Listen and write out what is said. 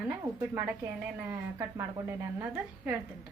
ನಾನು ಉಪ್ಪಿಟ್ಟು ಮಾಡೋಕ್ಕೆ ಏನೇನು ಕಟ್ ಮಾಡ್ಕೊಂಡೇನೆ ಅನ್ನೋದು ಹೇಳ್ತೀನಿ ರೀ.